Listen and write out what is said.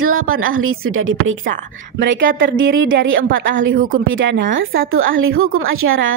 8 ahli sudah diperiksa. Mereka terdiri dari 4 ahli hukum pidana, 1 ahli hukum acara,